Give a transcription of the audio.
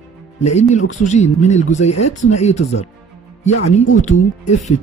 لأن الأكسجين من الجزيئات ثنائية الذرة، يعني O2 F2.